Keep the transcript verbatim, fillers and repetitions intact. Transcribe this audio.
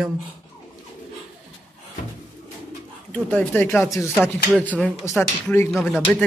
Tutaj w tej klatce jest ostatni królik, ostatni królik, nowy nabytek.